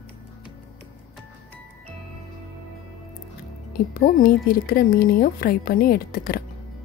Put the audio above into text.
இப்போது மீதி இருக்கிற மீனையும் ஃப்ரை பண்ணி எடுத்துக்கிறேன்.